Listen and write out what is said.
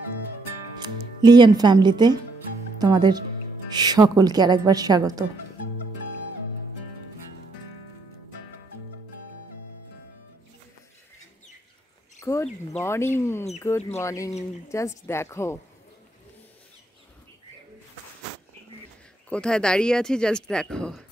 লিয়ান ফ্যামিলিতে তোমাদের সকলকে আরেকবার স্বাগত। Good morning, good morning. Just দেখো কোথায় দাঁড়িয়ে আছি, জাস্ট দেখো।